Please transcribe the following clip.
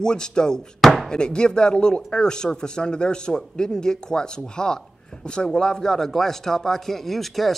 Wood stoves, and it give that a little air surface under there so it didn't get quite so hot. You'll say, well, I've got a glass top, I can't use cast.